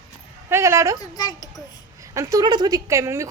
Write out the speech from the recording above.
होय का लाडू? आणि तू रडत होती का काय मग मी?